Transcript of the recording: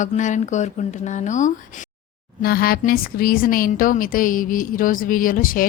బాగున్నారని కోరుకుంటున్నాను. నా హ్యాపీనెస్కి రీజన్ ఏంటో మీతో ఈరోజు వీడియోలో షేర్.